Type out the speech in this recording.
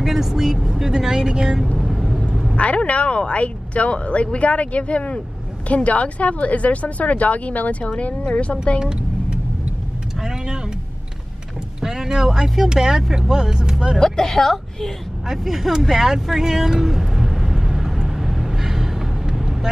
Gonna sleep through the night again? I don't know. I don't, like, we gotta give him, can dogs have, is there some sort of doggy melatonin or something? I don't know. I don't know. I feel bad for, whoa, there's a float. What the hell? I feel bad for him. But